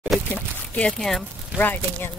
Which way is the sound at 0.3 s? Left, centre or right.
Centre.